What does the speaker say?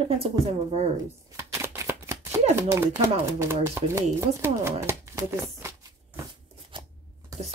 Pentacles in reverse. She doesn't normally come out in reverse for me. What's going on with this? The